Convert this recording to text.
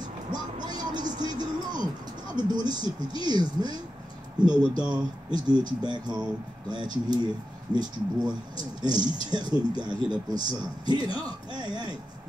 Why y'all niggas can't get along? Y'all been doing this shit for years, man. You know what, dawg? It's good you back home. Glad you here. Missed you, boy. And you definitely got hit up on side. Hit up? Hey, hey.